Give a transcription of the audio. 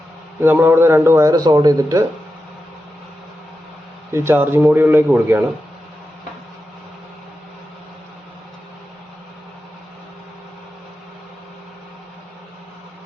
നമ്മളവിടുന്ന് രണ്ട് wire sold ചെയ്തിട്ട് ഈ ചാർജിങ് മോഡ്യൂളിലേക്ക് കൊടുക്കുകയാണ്.